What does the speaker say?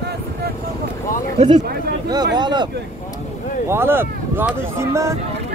G'olib. G'olib, yodingizmi?